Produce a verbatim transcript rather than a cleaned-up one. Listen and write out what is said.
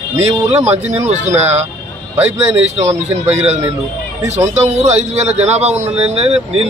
మీ ఊర్లో మంచి నీళ్ళు వస్తున్నాయా? పైప్ లైన్ వేసినావా మిషన్ భగీరథ నీళ్ళు? నీ సొంత ఊరు ఐదు వేల జనాభా ఉన్న నీళ్ళు.